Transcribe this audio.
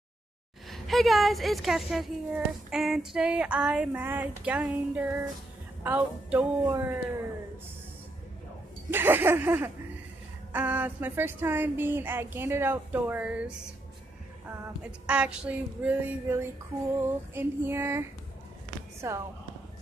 Hey guys, it's Cat here, and today I'm at Gander Outdoors. It's my first time being at Gander Outdoors. It's actually really, really cool in here. So.